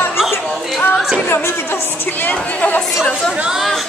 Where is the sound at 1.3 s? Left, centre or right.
Left.